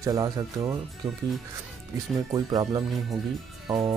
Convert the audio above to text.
चला सकते हो, क्योंकि इसमें कोई प्रॉब्लम नहीं होगी। और।